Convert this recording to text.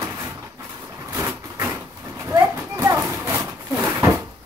Where's the dog?